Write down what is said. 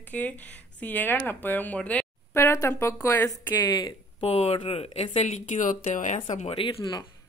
Que si llegan la pueden morder, pero tampoco es que por ese líquido te vayas a morir, no.